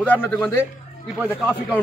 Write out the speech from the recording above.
உதாரணத்துக்கு வந்து இப்போ இந்த காஃபி.